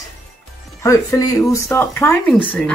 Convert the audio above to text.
Hopefully it will start climbing soon.